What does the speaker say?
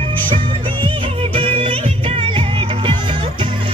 शादी है दिल्ली का लड्डू।